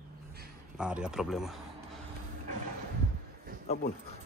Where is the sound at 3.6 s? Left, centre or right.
Left.